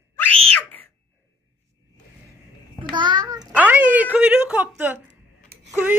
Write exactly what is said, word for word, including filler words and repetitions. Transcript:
Bu da. Ay, kuyruğu koptu. Kuyruğu.